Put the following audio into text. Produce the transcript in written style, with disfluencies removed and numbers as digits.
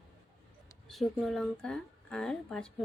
শুকনো লঙ্কা আর পাঁচফোড়ন।